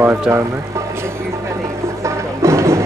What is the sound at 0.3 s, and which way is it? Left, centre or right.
Vehicle, right.